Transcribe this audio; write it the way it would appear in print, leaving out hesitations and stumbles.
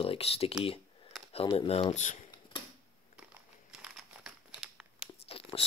Like sticky helmet mounts.